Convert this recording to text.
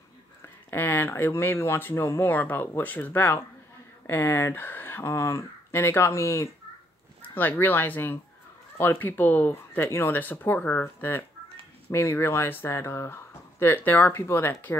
And it made me want to know more about what she was about. And it got me, like, realizing all the people that, you know, that support her, that made me realize that there are people that care.